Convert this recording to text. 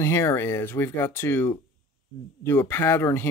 Here is we've got to do a pattern here.